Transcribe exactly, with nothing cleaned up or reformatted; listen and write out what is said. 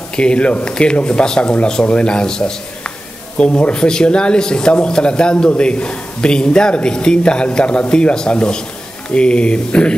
Qué es lo, qué es lo que pasa con las ordenanzas. Como profesionales estamos tratando de brindar distintas alternativas a los eh,